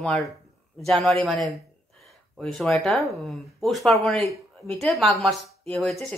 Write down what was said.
তোমার জানুয়ারি মানে ওই সময়টা পৌষ পার্বণের মিটে মাঘ মাস ইয়ে হয়েছে।